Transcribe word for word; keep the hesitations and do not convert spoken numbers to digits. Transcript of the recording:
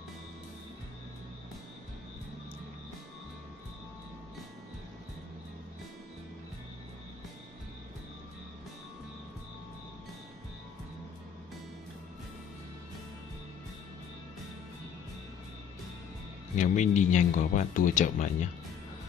Nếu mình đi nhanh quá các bạn tua chậm lại nhé.